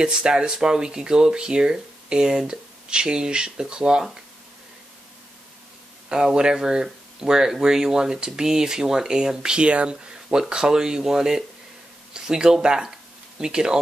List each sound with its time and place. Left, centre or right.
0.0 s speech: centre
6.0 s speech: centre